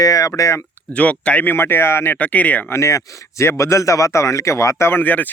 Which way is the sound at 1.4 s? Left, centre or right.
Left.